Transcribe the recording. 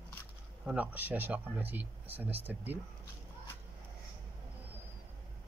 هنا الشاشة التي سنستبدل.